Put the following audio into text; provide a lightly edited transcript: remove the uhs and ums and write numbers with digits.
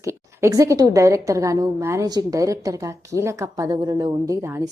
Executive director గాను, managing director గా కీలక పదవులలో ఉండి రాణిస్తున్నారు.